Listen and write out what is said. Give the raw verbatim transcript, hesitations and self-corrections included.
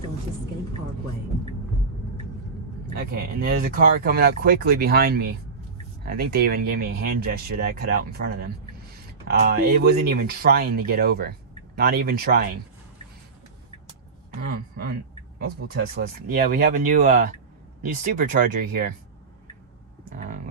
Onto Skank Parkway. Okay, and there's a car coming out quickly behind me. I think they even gave me a hand gesture that I cut out in front of them. Uh, it wasn't even trying to get over. Not even trying. Oh, oh, multiple Teslas. Yeah, we have a new, uh, new supercharger here. Uh,